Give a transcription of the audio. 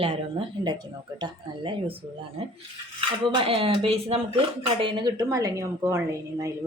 എല്ലാവരും ഒന്ന് ഉണ്ടാക്കി നോക്കട്ടോ, നല്ല യൂസ്ഫുള്ളാണ്. അപ്പോൾ ബേസ് നമുക്ക് കടയിൽ നിന്ന് കിട്ടും, അല്ലെങ്കിൽ നമുക്ക് ഓൺലൈനിൽ നിന്നായാലും.